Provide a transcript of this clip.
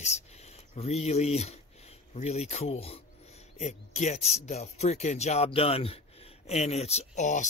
Really, really cool. It gets the freaking job done, and it's awesome.